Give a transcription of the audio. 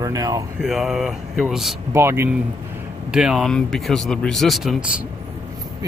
Now. It was bogging down because of the resistance.